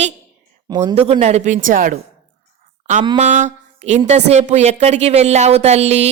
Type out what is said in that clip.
ముందుకు నడిపించాడు. అమ్మా, ఇంతసేపు ఎక్కడికి వెళ్ళావు తల్లి?